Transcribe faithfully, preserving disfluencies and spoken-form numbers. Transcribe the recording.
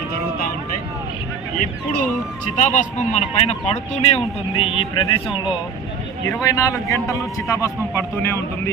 జరుగుతూ ఉంటాయి. ఎప్పుడు చితాభస్మం మన పైన పడుతూనే ఉంటుంది. ఈ ప్రదేశంలో ఇరవై నాలుగు గంటలు చితాభస్మం పడుతూనే ఉంటుంది.